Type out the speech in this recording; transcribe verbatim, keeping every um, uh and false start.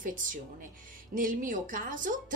Confezione. Nel mio caso.